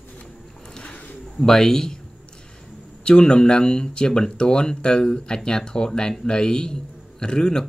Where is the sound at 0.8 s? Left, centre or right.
Left.